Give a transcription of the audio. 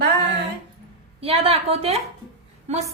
Bye. या दाखवते. मस्त.